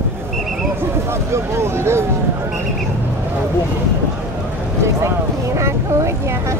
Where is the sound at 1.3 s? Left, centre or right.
Right.